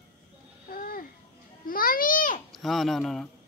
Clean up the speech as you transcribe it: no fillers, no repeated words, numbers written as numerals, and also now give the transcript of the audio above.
Mommy. No.